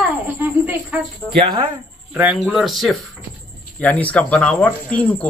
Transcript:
है, देखा तो। क्या है? ट्रायंगुलर शेप, यानी इसका बनावट तीन।